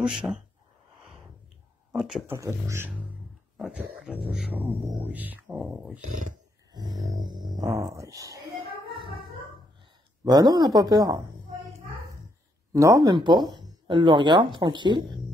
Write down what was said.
Douche, hein. Oh, tu as pas de la douche. Oh, tu as pas de la douche. Oh oui. Oh oui. Ah oui. Bah non, on n'a pas peur. Non, même pas. Elle le regarde, tranquille.